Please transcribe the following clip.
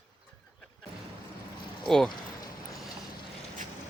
О.